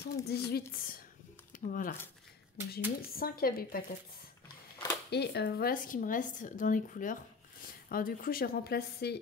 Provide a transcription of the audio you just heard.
118. Voilà. Donc j'ai mis 5 AB, pas 4. Et voilà ce qui me reste dans les couleurs. Alors du coup, j'ai remplacé.